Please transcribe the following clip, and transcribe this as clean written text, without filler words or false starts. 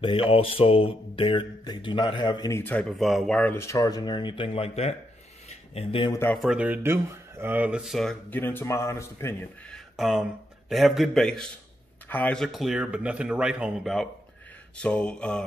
They also, they do not have any type of wireless charging or anything like that. And then without further ado, let's get into my honest opinion. They have good bass. Highs are clear, but nothing to write home about. So